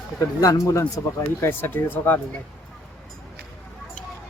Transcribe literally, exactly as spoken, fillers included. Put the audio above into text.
इकडे लहान मुलांचं बघा विकायसाठी सगळं आलेलं आहे.